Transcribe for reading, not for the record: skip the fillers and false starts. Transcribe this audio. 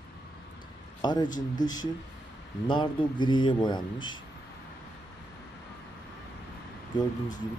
Aracın dışı Nardo griye boyanmış. Gördüğünüz gibi.